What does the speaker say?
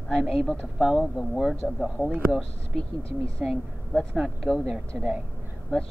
I am able to follow the words of the Holy Ghost speaking to me, saying, let's not go there today. Let's